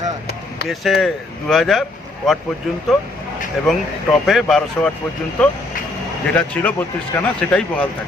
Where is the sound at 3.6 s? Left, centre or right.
Centre.